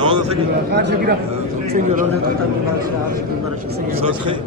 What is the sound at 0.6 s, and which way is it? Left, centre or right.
A man's voice, right.